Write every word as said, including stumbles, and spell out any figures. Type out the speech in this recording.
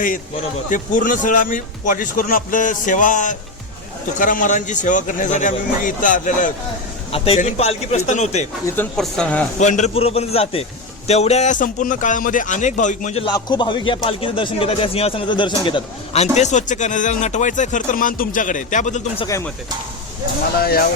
आहेत. बरोबर. ते पूर्ण सगळं आम्ही पॉलिश करून आपलं सेवा, तुकाराम महाराजांची सेवा करण्यासाठी आम्ही म्हणजे इथं आलेलो आहोत. आता इथून पालखी प्रस्थान होते. इथून प्रस्थान, हा. पंढरपूरपर्यंत जाते. तेवढ्या या संपूर्ण काळामध्ये अनेक भाविक, म्हणजे लाखो भाविक या पालखीचं दर्शन घेतात, या सिंहासनाचं दर्शन घेतात आणि ते स्वच्छ करण्याचं, त्याला नटवायचं खरं तर मान तुमच्याकडे आहे. त्याबद्दल तुमचं काय मत आहे? आम्हाला या.